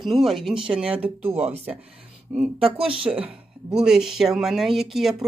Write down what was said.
І він ще не адаптувався. Також були ще в мене, які я